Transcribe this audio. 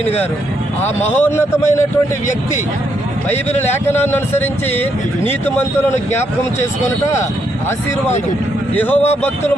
గారు ఆ మహోన్నతమైనటువంటి వ్యక్తి బైబిల్ లేఖనాన్ని అనుసరించి నీతిమంతులను జ్ఞాపకం చేసుకొనుట ఆశీర్వాదం. యెహోవా భక్తులు.